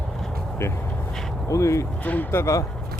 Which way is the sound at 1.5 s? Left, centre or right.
Left.